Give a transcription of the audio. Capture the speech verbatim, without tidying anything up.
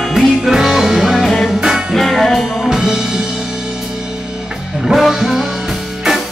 Lead the way in all our ways. And welcome.